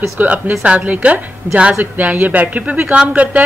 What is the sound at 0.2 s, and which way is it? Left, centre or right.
A woman's voice, right.